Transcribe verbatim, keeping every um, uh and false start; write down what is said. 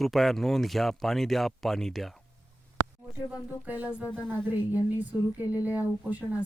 कृपया नोंद घ्या. पाणी द्या, पाणी द्या. मोठे बंधू कैलासदादा नागरे यांनी सुरू केलेल्या या उपोषणास.